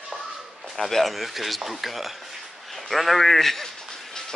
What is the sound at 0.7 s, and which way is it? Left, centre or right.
Speech, centre.